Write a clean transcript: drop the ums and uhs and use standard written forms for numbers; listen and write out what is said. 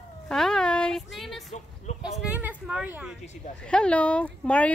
Hi. His name is Marion. Hello, Mario.